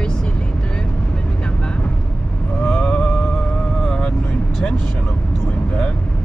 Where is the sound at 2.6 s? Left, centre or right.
Left.